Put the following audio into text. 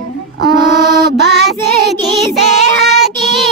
ओ बस किसे।